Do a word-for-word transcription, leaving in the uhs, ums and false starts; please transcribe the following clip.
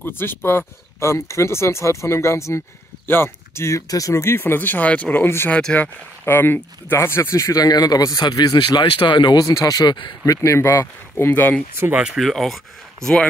Gut sichtbar. Ähm, Quintessenz halt von dem Ganzen, ja, die Technologie von der Sicherheit oder Unsicherheit her, ähm, da hat sich jetzt nicht viel dran geändert, aber es ist halt wesentlich leichter in der Hosentasche mitnehmbar, um dann zum Beispiel auch so ein